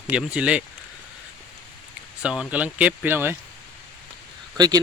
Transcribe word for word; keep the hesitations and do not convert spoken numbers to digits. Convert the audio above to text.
เดี๋ยวมันสิเละ สอนกำลังเก็บพี่น้องเอ้ย เคยกิน